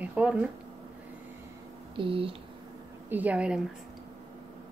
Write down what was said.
Mejor, ¿no? Y ya veremos.